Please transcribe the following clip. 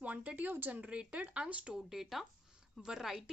Quantity of generated and stored data, variety.